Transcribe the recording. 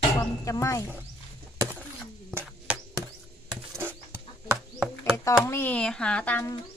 กลัวมันจะไหม้ ใบตองนี่หาตาม